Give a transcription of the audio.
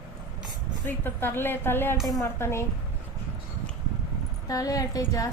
ಪ್ರೀತ ತರಲೆ ತಲೆ ಆಟೆ ಮಾಡ್ತಾನೆ, ತಲೆ ಆಟೆ ಜಾಸ್ತಿ.